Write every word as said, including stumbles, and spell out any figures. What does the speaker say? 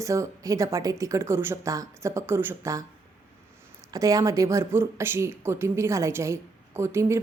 हे धपाटे तिखट करू शकता, सपक करू शकता. आता यामध्ये भरपूर अशी कोथिंबीर घालायची आहे. कोथिंबीर.